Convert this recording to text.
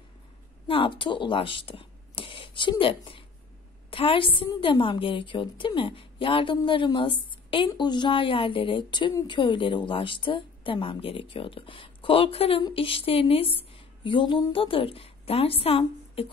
Ne yaptı? Ulaştı. Şimdi tersini demem gerekiyordu, değil mi? Yardımlarımız en ucra yerlere, tüm köylere ulaştı demem gerekiyordu. Korkarım işleriniz yolundadır dersem.